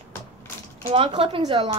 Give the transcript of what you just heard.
Lawn clippings are lawn.